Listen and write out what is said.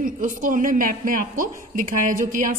उसको हमने मैप में आपको दिखाया, जो कि यहाँ।